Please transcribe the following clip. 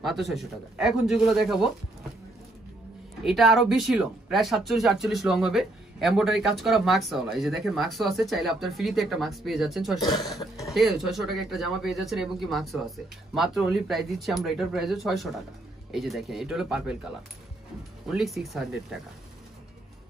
মাত্র 600 টাকা। এখন যেগুলো দেখাবো এটা আরো বেশি লং, প্রায় 47-48 লং হবে, এমব্রয়ডারি কাজ করা, মাস্ক ওয়ালা। এই যে দেখেন মাস্কও আছে, চাইলে আপনার ফ্রিতে একটা মাস্ক পেয়ে যাচ্ছেন 600 টাকা। ঠিক আছে, 600 টাকা একটা জামা পেয়ে যাচ্ছেন এবং কি মাস্কও আছে। মাত্র অনলি প্রাইস দিচ্ছি আমরা, এটার প্রাইসও 600 টাকা। এই যে দেখেন এটা হলো purple colour, only 600 টাকা।